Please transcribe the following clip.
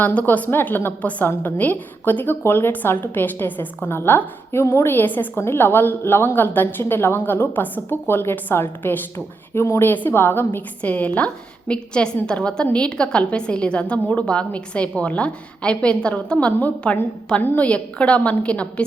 అందుకోసమే అట్లా నొప్పి వస్తూ ఉంటుంది. కొద్దిగా Colgate salt paste వేసేసుకోనాలా. ఇవి మూడు వేసేసుకొని లవంగాలు దంచిండే లవంగాలు, పసుపు, Colgate salt paste ఇవి మూడు వేసి బాగా మిక్స్ చేయాల. మిక్స్ చేసిన తర్వాత నీట్గా కలిపేసేయాలి. ఇదంతా మూడు బాగా మిక్స్ అయిపోవాలా. అయిపోయిన తర్వాత మనము పన్ను ఎక్కడ మనకి నొప్పి.